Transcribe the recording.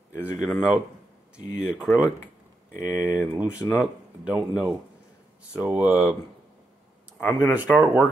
Is it going to melt the acrylic and loosen up? Don't know. So I'm going to start working.